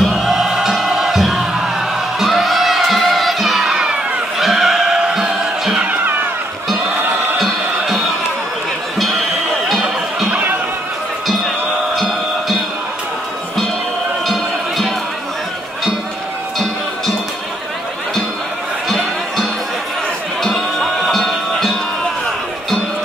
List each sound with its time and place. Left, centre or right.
0.0 s music: centre
5.8 s cat: right
7.3 s music: centre
9.7 s music: centre
14.2 s music: centre
20.4 s music: centre